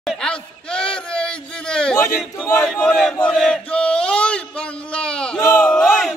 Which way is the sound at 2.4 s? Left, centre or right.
Centre.